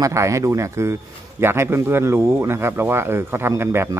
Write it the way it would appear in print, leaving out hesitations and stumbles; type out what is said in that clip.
มาถ่ายให้ดูเนี่ยคืออยากให้เพื่อนๆรู้นะครับแล้วว่าเขาทำกันแบบไหน